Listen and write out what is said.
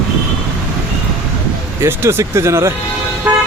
ಎಷ್ಟು ಸಿಕ್ತು ಜನರೇ?